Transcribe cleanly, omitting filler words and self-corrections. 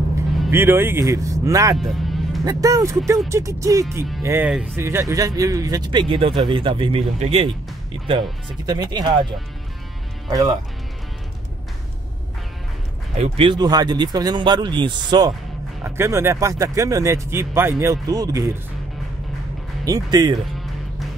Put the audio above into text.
Viram aí, guerreiros? Nada. Netão, escutei um tique-tique. É, eu já te peguei da outra vez na vermelha, não peguei? Então, isso aqui também tem rádio, ó. Olha lá. Aí o peso do rádio ali fica fazendo um barulhinho só. A caminhonete, a parte da caminhonete aqui, painel, tudo, guerreiros. Inteira.